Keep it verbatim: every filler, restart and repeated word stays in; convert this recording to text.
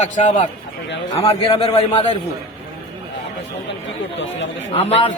শাহবাগ। আমার গ্রামের বাড়ি মাদারীপুর। আমার।